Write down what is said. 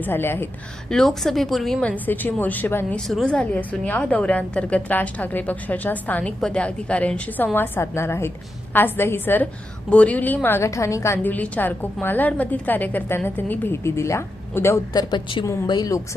झाले आहेत. लोकसभेपूर्वी मनसेची मोर्चेबांधणी सुरू झाली असून या दौऱ्याअंतर्गत राज ठाकरे पक्षाच्या स्थानिक पदाधिकाऱ्यांशी संवाद साधणार आहेत. आज दहिसर, बोरिवली, मागाठाणे, कांदिवली, चारकोप, मालाडमधील कार्यकर्त्यांना त्यांनी भेटी दिल्या. उद्या उत्तर पश्चिम मुंबई लोकसभा.